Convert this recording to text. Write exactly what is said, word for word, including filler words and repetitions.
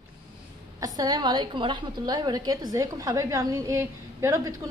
السلام عليكم ورحمة الله وبركاته. ازيكم حبايبي، عاملين إيه؟ يا رب تكونوا.